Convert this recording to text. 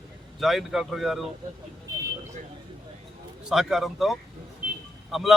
Joint collector గారు సహకారంతో.